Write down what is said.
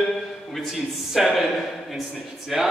Und wir ziehen 7 ins Nichts. Ja?